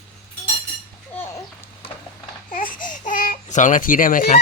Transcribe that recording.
2 นาทีได้ไหมคะ?